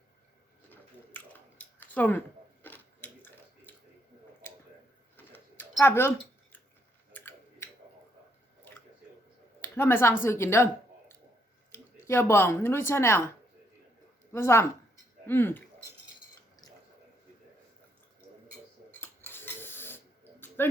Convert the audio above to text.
ส้ม ครับอยู่ เรามาสั่งซื้อกินเด้อ แจ่วบองนิลุย Channel ว่าซ้ำ